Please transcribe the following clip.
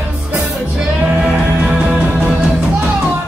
Stand a chance.